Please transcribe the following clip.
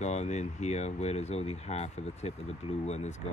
Gone in here where there's only half of the tip of the blue one is gone.